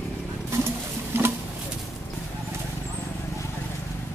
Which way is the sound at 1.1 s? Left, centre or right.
Right.